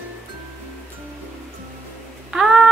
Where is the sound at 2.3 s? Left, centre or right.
Centre.